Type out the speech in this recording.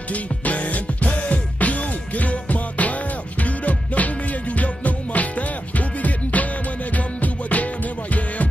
Man. Hey, you, get off my cloud. You don't know me and you don't know my style. Who be getting down when they come to a jam? Here I am.